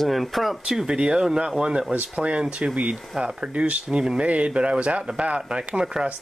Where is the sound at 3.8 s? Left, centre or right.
Right.